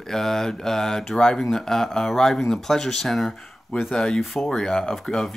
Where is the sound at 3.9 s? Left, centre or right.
Centre.